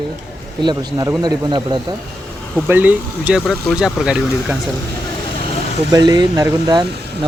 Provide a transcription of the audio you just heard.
ಇಲ್ಲ friends, Nargund ಡಿಪೋಯಿಂದ update. Hubballi, Vijayapura, Tuljapur ಗಾಡಿ ಬಂದಿದೆ ಕಾಣಿಸಲ್ಲ. ಹುಬ್ಬಳ್ಳಿ, ನರಗುಂದ.